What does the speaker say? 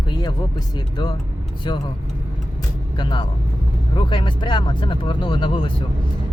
Є в описі до цього каналу. Рухаємось прямо, це ми повернули на вулицю.